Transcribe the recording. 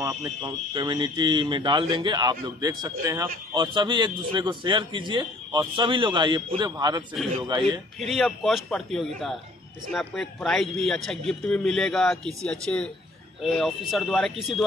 अपने कम्युनिटी में डाल देंगे, आप लोग देख सकते हैं। और सभी एक दूसरे को शेयर कीजिए और सभी लोग आइए, पूरे भारत से भी लोग आइए। Free of cost प्रतियोगिता है, इसमें आपको एक प्राइज भी, अच्छा गिफ्ट भी मिलेगा किसी अच्छे ऑफिसर द्वारा, किसी द्वारा।